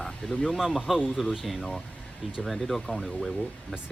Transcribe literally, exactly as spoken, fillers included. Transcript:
ဒီလိုမျိုးမှမဟုတ်ဘူးဆိုလို့ရှိရင်တော့ဒီဂျပန် TikTok account တွေကိုဝယ်ဖို့မ